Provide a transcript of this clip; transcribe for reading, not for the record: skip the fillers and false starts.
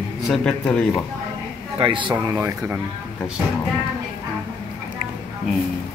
ໃຊ້ແບັດເຕີຣີບໍ່? ໄກ່ 200 ຄືກັນ. ໄກ່ 200.